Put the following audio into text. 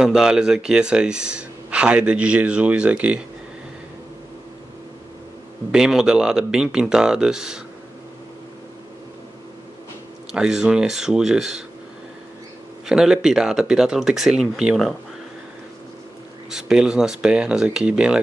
Sandálias aqui, essas Rider de Jesus aqui. Bem modelada, bem pintadas. As unhas sujas. Afinal ele é pirata, pirata não tem que ser limpinho não. Os pelos nas pernas aqui, bem legal.